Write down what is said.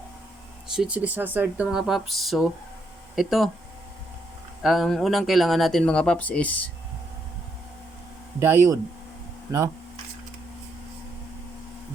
Switchless hazard to mga paps. So, ito, ang unang kailangan natin mga paps is diode, no?